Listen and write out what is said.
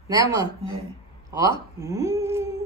Né, mãe? É. Ó.